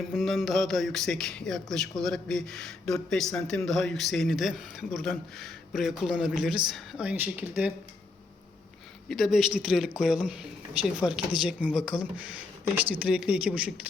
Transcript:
Bundan daha da yüksek, yaklaşık olarak bir 4-5 santim daha yükseğini de buradan buraya kullanabiliriz. Aynı şekilde bir de 5 litrelik koyalım. Bir şey fark edecek mi bakalım. 5 litrelikle 2,5 litre.